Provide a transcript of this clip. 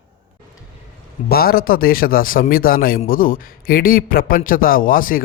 ಭಾರತ ದೇಶದ ಸಂವಿಧಾನ ಎಂಬುದು ಇಡೀ ಪ್ರಪಂಚದ ವಾಸಿಗಳ.